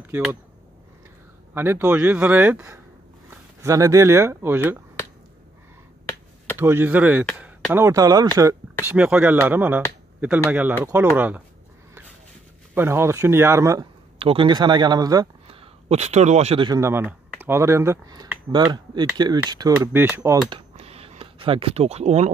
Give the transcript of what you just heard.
Вот. Они тоже зреют. За неделю уже тоже зреют. Mana o'rtoqlar, o'sha pishmay qolganlari, mana yetilmaganlari qolaveradi. Mana hozir shuni yarmi to'kinga sanaganimizda 34 bosh edi shunda mana. Hozir endi 1 2 3 4 5 6 8 9 10.